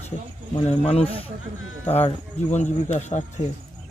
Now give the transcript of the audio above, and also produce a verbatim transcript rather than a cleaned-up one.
মানে মানুষ তার জীবন জীবিকার স্বার্থে।